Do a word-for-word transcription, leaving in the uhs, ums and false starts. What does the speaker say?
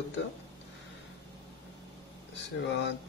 Se va.